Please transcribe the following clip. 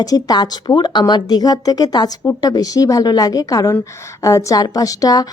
আছি তাজপুর। আমার দীঘার থেকে তাজপুরটা বেশি ভালো লাগে, কারণ চারপাশটা